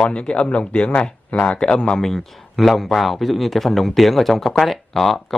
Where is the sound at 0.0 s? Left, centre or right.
Left.